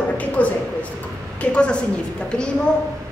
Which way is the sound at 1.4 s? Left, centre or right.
Centre.